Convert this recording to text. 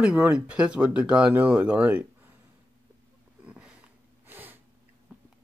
Really, really pissed with the guy knows, alright.